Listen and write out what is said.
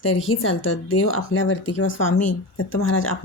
तरीही चालतं. देव आपल्यावरती किंवा स्वामी दत्त महाराज.